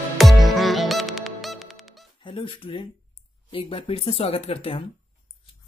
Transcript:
Hello student, एक बार फिर से स्वागत करते हैं हम।